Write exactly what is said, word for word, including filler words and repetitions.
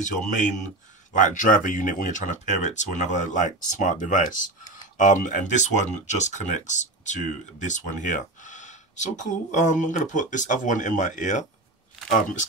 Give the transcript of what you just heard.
Is your main like driver unit when you're trying to pair it to another like smart device. Um, and this one just connects to this one here. So cool. Um, I'm gonna put this other one in my ear. Um, it's